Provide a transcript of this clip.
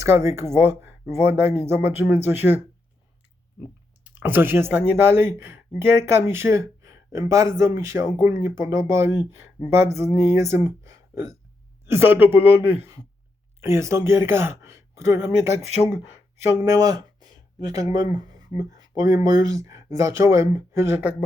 Łaskawych wodach i zobaczymy, co się stanie dalej. Gierka bardzo mi się ogólnie podoba i bardzo z niej jestem zadowolony. Jest to gierka, która mnie tak wciągnęła, że tak powiem, bo już zacząłem, że tak.